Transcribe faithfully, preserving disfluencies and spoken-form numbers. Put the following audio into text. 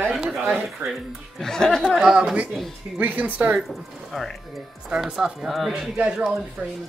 I forgot about the cringe. Uh, we, we can start. All right. Okay. Start us off now. Um, Make sure you guys are all in frame.